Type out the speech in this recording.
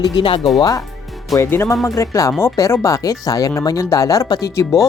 Ginagawa. Pwede naman magreklamo pero bakit? Sayang naman yung dollar pati chibo.